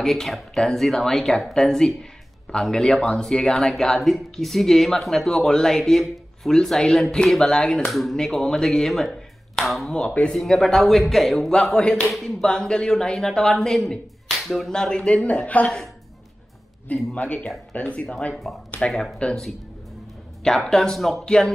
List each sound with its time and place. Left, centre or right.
0.0 s speech: centre
9.9 s speech: centre
11.7 s speech: centre
12.1 s speech: centre
16.9 s speech: centre
18.4 s speech: centre
20.4 s speech: centre